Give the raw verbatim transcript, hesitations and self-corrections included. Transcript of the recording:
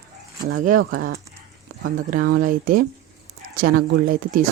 అలాగే ఒక వంద గ్రాములు అయితే శనగగుళ్ళు అయితే తీసుకు.